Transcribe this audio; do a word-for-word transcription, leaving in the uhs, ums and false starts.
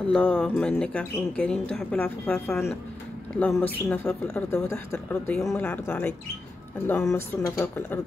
اللهم إنك عفو كريم تحب العفو فاعف عنا. اللهم استرنا فوق الأرض وتحت الأرض يوم العرض عليك. اللهم استرنا فوق الأرض.